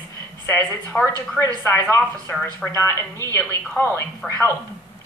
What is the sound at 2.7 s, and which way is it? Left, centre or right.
A man's voice, left.